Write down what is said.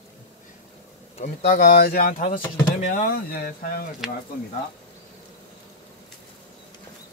좀 이따가 이제 한 5시쯤 되면 이제 사양을 들어갈 겁니다.